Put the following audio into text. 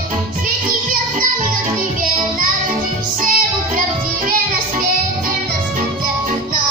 Świeci gwiazda migotliwie, narodził się Bóg prawdziwie na świecie, na świecie.